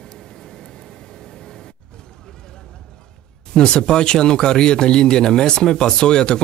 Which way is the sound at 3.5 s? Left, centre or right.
Left.